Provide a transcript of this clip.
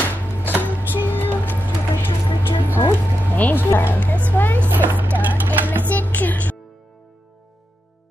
Choo choo. Choo choo choo. Okay. That's for my sister and my sister.